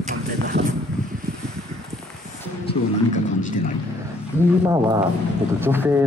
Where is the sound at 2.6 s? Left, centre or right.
Centre.